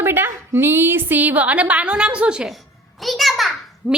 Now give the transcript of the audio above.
બેટા? ની શિવ. અને બાનું નામ શું છે?